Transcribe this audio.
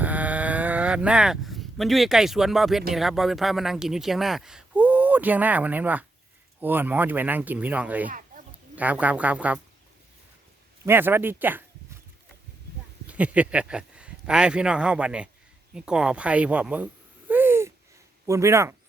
หน้ามันอยู่ใกล้สวนบ่าวเพชรนี่นะครับบ่าวเพชรพามานั่งกินอยู่เชียงหน้าพูดเชียงหน้าวันนี้ว่า โอ้ยหมอจะไปนั่งกินพี่น้องเอ้ย ครับครับครับครับ แม่สวัสดีจ้ะ ไปพี่น้องเฮาบัดเนี่ยมีก่อไผ่พร้อมว่า พูนพี่น้อง